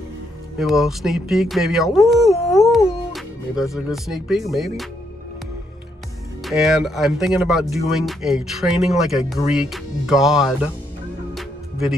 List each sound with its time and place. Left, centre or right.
0.6 s speech: centre
6.4 s speech: centre